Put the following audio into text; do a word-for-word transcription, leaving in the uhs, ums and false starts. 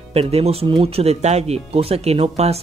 Perdemos mucho detalle, cosa que no pasa.